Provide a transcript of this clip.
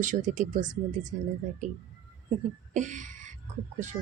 खुश होते ती बसमध्ये जाण्यासाठी. खूप खुश.